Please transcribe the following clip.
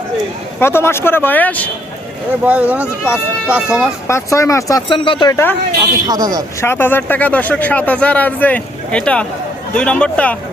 কত মাস করে বয়স? এই বয়স ধরেন 5-6 মাস। 5-6 মাস। চাচ্ছেন কত এটা? আছে 7,000। 7,000 টাকা দর্শক, 7,000। আর যে এটা 2 নম্বরটা?